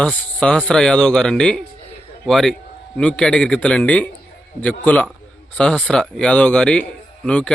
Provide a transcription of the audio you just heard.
సహస్ర యాదవ్ గారండి. వారి new category గిత్తలండి. Jakkula సహస్ర యాదవ్ గారి న్యూ.